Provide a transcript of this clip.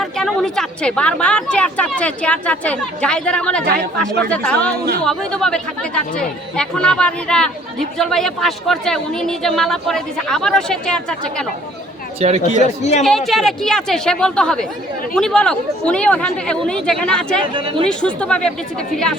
কেন উনি চাচ্ছে? বারবার চেয়ার চাচ্ছে, চেয়ার চাচ্ছে। জাহিদের আমলে জাহিদ পাশ করছে, তাও উনি অবৈধভাবে থাকতে চাচ্ছে। এখন আবার এরা ডিপজল ভাইয়া পাশ করছে, উনি নিজে মালা পরে দিছে, আবারও সে চেয়ার চাচ্ছে কেন? চেয়ারে কি আছে? এই চেয়ারে কি আছে সে বলতে হবে। উনি বলক, উনি ওখান থেকে, উনি যেখানে আছে উনি সুস্থভাবে এফডিসিতে ফিরে আসুক।